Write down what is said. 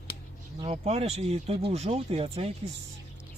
На опариш, і той був жовтий, а це якийсь.